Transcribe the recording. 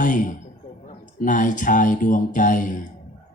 ให้ นายชายดวงใจ